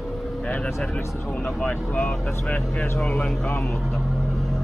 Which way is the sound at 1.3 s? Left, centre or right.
Centre.